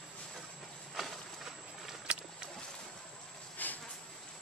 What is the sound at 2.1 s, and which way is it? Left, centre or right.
Boat, right.